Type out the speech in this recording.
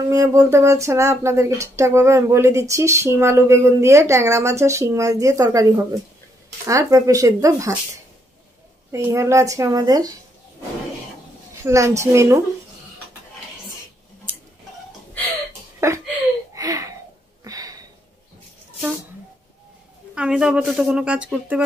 মেয়ে বলতে পারছে না, আপনাদেরকে ঠিকঠাকভাবে আমি বলে দিচ্ছি। শিম আলু বেগুন দিয়ে ট্যাংরা মাছ আর শিং মাছ দিয়ে তরকারি হবে, আর পেঁপে সেদ্ধ ভাত। এই হলো আজকে আমাদের লাঞ্চ মেনু। তো আমি তো আপাতত কোনো কাজ করতে